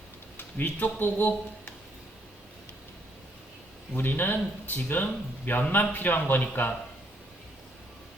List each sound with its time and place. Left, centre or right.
0.5 s speech: left
3.9 s speech: left